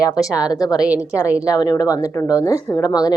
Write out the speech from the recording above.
അപ്പോൾ ശാരദ പറയും, എനിക്കറിയില്ല അവനിവിടെ വന്നിട്ടുണ്ടോയെന്ന്, നിങ്ങളുടെ മകൻ.